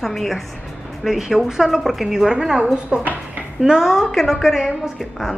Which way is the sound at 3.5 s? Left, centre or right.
Centre.